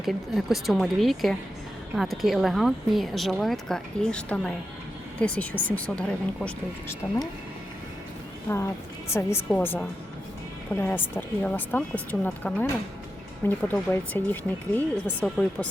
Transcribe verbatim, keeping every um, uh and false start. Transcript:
Костюми двійки, такі елегантні, жилетка і штани. тисяча сімсот гривень коштують штани. Це віскоза, поліестер і еластан, костюмна тканина. Мені подобається їхній крій з високою посадкою.